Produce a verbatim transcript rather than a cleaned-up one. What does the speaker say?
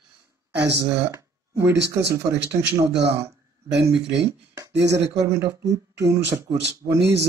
As uh, we discussed, for extension of the dynamic range, there is a requirement of two tuned circuits. One is